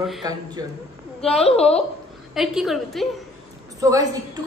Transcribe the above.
কাঞ্চন। যাই হোক, এর কি করবি তুই? সো গাইস, একটু।